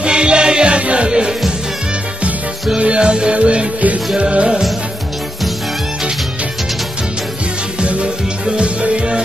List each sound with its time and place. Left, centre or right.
0.0 s music: centre
2.8 s music: centre
7.8 s music: right